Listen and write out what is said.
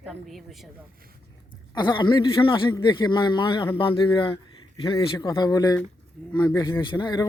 আমি বিয়ে বসে যাও। আচ্ছা, আপনি টিউশন আসেন দেখে মানে মানুষ আপনার বান্ধবীরা এখানে এসে কথা বলে মানে বেশি হচ্ছে না এরকম।